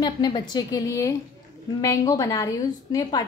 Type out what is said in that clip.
मैं अपने बच्चे के लिए मैंगो बना रही हूँ। उसने।